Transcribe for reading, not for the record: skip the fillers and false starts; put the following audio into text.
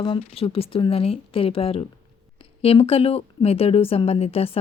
చూపిస్తుందని తెలిపారు. ఎముకలు, మెదడు సంబంధిత.